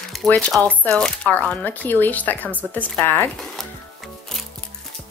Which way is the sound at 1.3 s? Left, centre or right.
Left.